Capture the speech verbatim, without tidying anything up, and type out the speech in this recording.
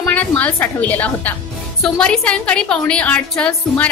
प्रमाणात माल साठवलेला होता. सोमवारी सायंकाळी पावणे आठच्या सुमारास.